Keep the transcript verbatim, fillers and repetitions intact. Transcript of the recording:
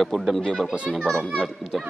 Pour dem jébal ko suñu borom.